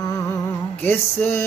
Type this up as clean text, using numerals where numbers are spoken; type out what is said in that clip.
किस।